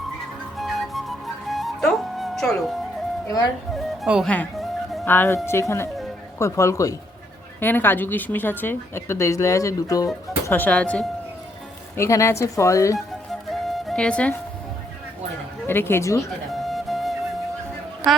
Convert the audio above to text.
তো চলো এবার, ও হ্যাঁ, আর হচ্ছে এখানে কই ফল কই, এখানে কাজু কিশমিশ আছে, একটা দেশলাই আছে, দুটো শশা আছে, এখানে আছে ফল, ঠিক আছে, এটা খেজুর।